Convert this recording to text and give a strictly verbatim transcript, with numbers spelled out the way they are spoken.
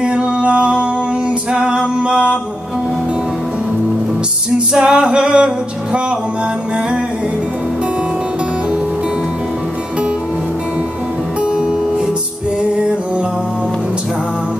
A long time, Mama, since I heard you call my name. It's been a long time.